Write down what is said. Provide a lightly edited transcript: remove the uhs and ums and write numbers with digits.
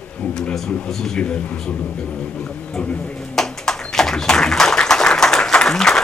உங்களோட associate director சொல்கிறதுக்கு நான் ரொம்ப பெருமைப்படுறேன்.